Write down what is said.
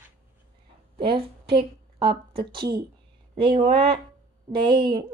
Biff picked up the key. They